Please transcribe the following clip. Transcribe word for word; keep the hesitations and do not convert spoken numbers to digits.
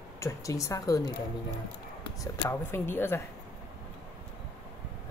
Chuẩn chính xác hơn thì để mình sẽ tháo cái phanh đĩa ra.